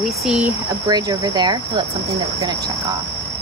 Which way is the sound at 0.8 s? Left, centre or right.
Centre.